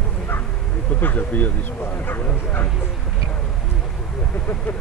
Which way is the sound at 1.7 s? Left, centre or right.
Left.